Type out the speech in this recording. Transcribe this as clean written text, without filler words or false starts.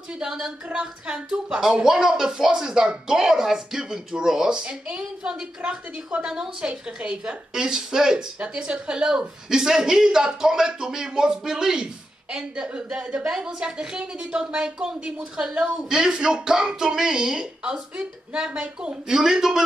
U dan een kracht gaan toepassen. And one of the forces that God has given to us En een van die krachten die God aan ons heeft gegeven, is faith. Dat is het geloof. He said, "He that cometh to me must believe." En de Bijbel zegt, degene die tot mij komt, die moet geloven. If you come to me, Als u naar mij komt, you need to believe.